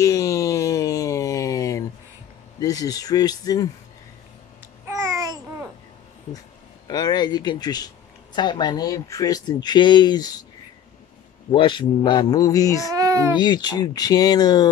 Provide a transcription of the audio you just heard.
Again. This is Tristan. Alright, you can just type my name, Tristan Chase. Watch my movies, YouTube channel.